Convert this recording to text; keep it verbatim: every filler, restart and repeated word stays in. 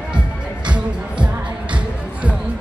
It's cold outside, but it's